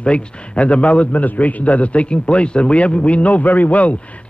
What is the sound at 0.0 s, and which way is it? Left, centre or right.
A man's voice, left.